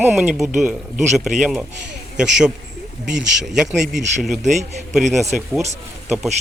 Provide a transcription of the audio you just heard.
Тому мені буде дуже приємно, якщо більше, якнайбільше людей прийде на цей курс та почне.